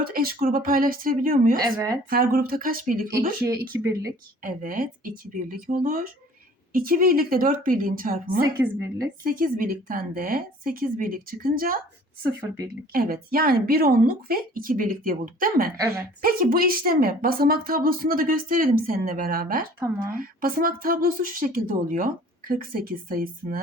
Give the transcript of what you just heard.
Eş gruba paylaştırabiliyor muyuz? Evet. Her grupta kaç birlik olur? 2, 2 birlik. Evet, 2 birlik olur. 2 birlikle 4 birliğin çarpımı 8 birlik. 8 birlikten de 8 birlik çıkınca 0 birlik. Evet, yani 1 onluk ve 2 birlik diye bulduk, değil mi? Evet. Peki bu işlemi basamak tablosunda da gösterelim seninle beraber. Tamam. Basamak tablosu şu şekilde oluyor. 48 sayısını